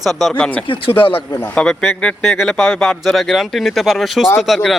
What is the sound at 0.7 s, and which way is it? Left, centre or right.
Speech, left.